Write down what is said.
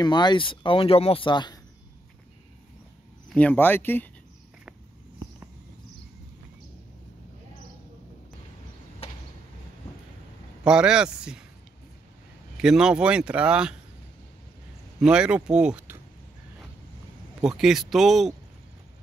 Mais aonde almoçar. Minha bike. Parece que não vou entrar no aeroporto, porque estou